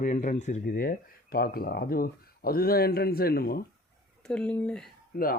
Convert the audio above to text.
Entrance இருக்குது, பார்க்கலாம். அதுதான் என்ட்ரன்ஸ் என்னமோ தெரியலீங்களே. இல்லை.